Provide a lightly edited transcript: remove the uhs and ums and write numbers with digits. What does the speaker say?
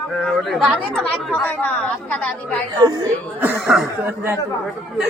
দাদি তো বাইক ঠকায় না, আজকে দাদি বাইক।